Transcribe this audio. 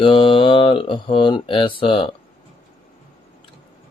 ইয়লহনএস।